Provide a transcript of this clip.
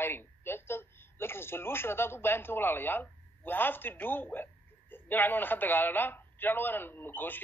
Fighting. Like a solution haddaad u baahan tihiin, walaalayaal, we have to do, dhinacna waana ka dagaalanaa, dhinacna waana negotiate.